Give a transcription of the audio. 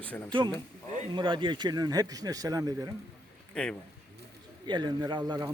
Selam Tüm Muradiye köylerinin hepsine selam ederim. Eyvallah. Gelenlere Allah rahmet.